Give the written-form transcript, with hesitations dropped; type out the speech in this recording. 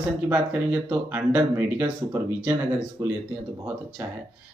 की बात करेंगे तो under medical supervision अगर इसको लेते हैं तो बहुत अच्छा है।